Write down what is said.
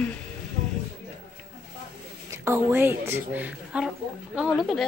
Oh wait. I don't. Oh, look at that.